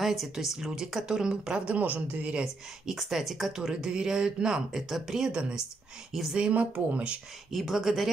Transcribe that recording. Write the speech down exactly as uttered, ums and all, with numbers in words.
То есть люди, которым мы, правда, можем доверять. И, кстати, которые доверяют нам. Это преданность и взаимопомощь. И благодаря